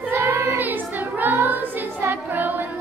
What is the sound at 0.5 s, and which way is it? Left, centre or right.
Music, right.